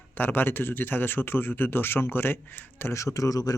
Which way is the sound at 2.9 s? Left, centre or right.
Left.